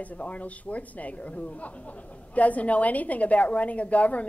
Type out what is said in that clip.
Of Arnold Schwarzenegger, who doesn't know anything about running a government.